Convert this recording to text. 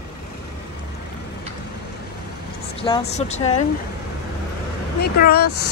Das Glashotel. Migros.